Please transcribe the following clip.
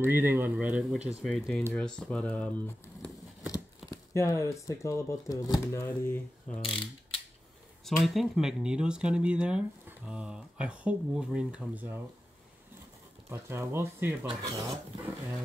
Reading on Reddit, which is very dangerous, but yeah, it's like all about the Illuminati. So I think Magneto's gonna be there. I hope Wolverine comes out, but we'll see about that.